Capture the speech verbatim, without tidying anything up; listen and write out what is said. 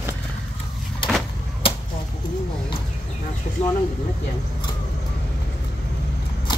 พอกูก็ยังงง หาขุดนอนนั่งดินมาเจียง